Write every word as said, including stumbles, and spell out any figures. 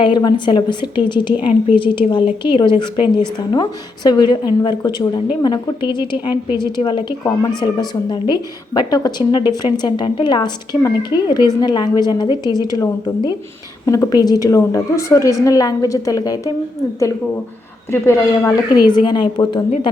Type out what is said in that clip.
Tier one syllabus T G T and P G T వాళ్ళకి ఈరోజు explain చేస్తాను. So video end వరకు చూడండి. మనకు TGT and PGT వాళ్ళకి కామన్ సిలబస్ ఉందండి. బట్ ఒక చిన్న డిఫరెన్స్ ఏంటంటే, లాస్ట్కి మనకి రీజనల్ లాంగ్వేజ్ అనేది టీజీటీలో ఉంటుంది, మనకు పీజీటీలో ఉండదు. So regional language Telugu అయితే తెలుగు ప్రిపేర్ అయ్యే వాళ్ళకి ఇది ఈజీగానే అయిపోతుంది.